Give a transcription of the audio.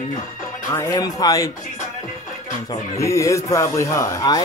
I am probably. Can't talk, nigga. He is probably high. I